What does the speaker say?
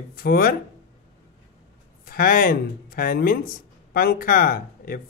F for fan, fan means pankha. F.